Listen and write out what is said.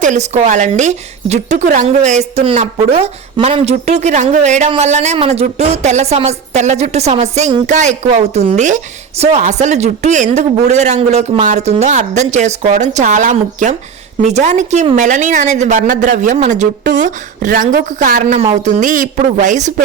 తెలుసుకోవాలండి. జుట్టుకు రంగు వేస్తున్నప్పుడు మనం జుట్టుకి రంగు వేయడం వల్లనే మన జుట్టు తెల్ల జుట్టు సమస్య ఇంకా ఎక్కువ అవుతుంది. సో అసలు జుట్టు ఎందుకు బూడిద రంగులోకి మారుతుందో అర్థం చేసుకోవడం చాలా ముఖ్యం. నిజానికి మెలనిన్ అనేది వర్ణద్రవ్యం మన జుట్టు రంగుకు కారణం అవుతుంది. ఇప్పుడు వయసు